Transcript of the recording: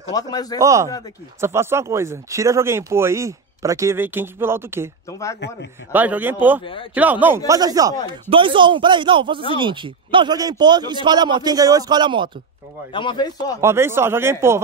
Coloca mais 200 cilindrada aqui. Só faça uma coisa. Tira joguei pô aí, pra quem ver quem que pilota o quê. Então vai agora. Vai, joguei pô. Não, não, faz assim, ó. 2 ou 1, peraí, não, faz o seguinte. Não, joguei pô, escolhe a moto. Quem ganhou, escolhe a moto. Então vai. É uma vez só. Uma vez só, joguei pô.